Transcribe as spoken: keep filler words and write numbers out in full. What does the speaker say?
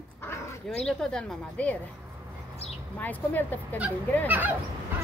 Eu ainda tô dando mamadeira, mas como ele tá ficando bem grande,